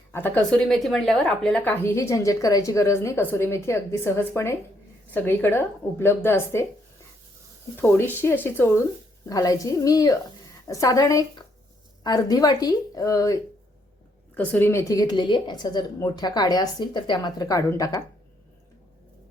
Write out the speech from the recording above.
आता कसुरी मेथी म्हणल्यावर आपल्याला काहीही झंझट करायची गरज नाही. कसुरी मेथी अगदी सहजपणे सगळीकडं उपलब्ध असते. थोडीशी अशी चोळून घालायची. मी साधारण एक अर्धी वाटी कसुरी मेथी घेतलेली आहे. याच्या जर मोठ्या काड्या असतील तर त्या मात्र काढून टाका.